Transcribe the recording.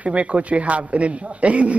Female coach we have in.